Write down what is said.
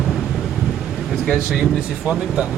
Ти скажеш, що їм не сифонить там?